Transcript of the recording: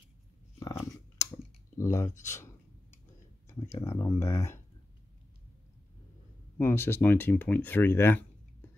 Lugs. Can I get that on there? Well, it says 19.3 there.